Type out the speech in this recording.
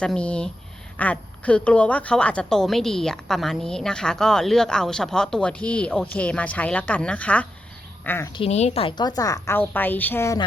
จะมี อาจคือกลัวว่าเขาอาจจะโตไม่ดีอะประมาณนี้นะคะ ก็เลือกเอาเฉพาะตัวที่โอเคมาใช้แล้วกันนะคะ ทีนี้ต่ายก็จะเอาไปแช่น้ำ